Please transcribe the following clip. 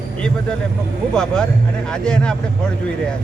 એ બદલ એમનો ખૂબ આભાર અને આજે એના આપણે ફળ જોઈ રહ્યા છીએ.